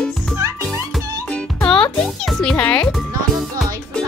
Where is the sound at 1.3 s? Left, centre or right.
Centre.